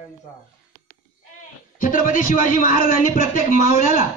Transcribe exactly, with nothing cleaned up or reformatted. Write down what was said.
छत्रपती शिवाजी महाराजांनी प्रत्येक मावळ्याला.